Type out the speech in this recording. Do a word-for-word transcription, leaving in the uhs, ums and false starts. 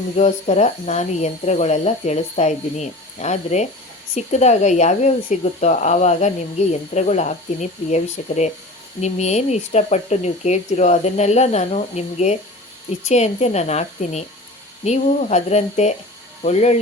ನಿಮಗೋಸ್ಕರ ನಾನು ಯಂತ್ರಗಳೆಲ್ಲ ತಿಳಿಸ್ತಾ ಇದ್ದೀನಿ. ಆದರೆ ಸಿಕ್ಕಿದಾಗ ಯಾವ್ಯಾವ ಸಿಗುತ್ತೋ ಆವಾಗ ನಿಮಗೆ ಯಂತ್ರಗಳು ಹಾಕ್ತೀನಿ ಪ್ರಿಯ ವೀಕ್ಷಕರೇ. ನಿಮ್ಗೇನು ಇಷ್ಟಪಟ್ಟು ನೀವು ಕೇಳ್ತೀರೋ ಅದನ್ನೆಲ್ಲ ನಾನು ನಿಮಗೆ ಇಚ್ಛೆಯಂತೆ ನಾನು ಹಾಕ್ತೀನಿ. ನೀವು ಅದರಂತೆ ಒಳ್ಳೊಳ್ಳೆ.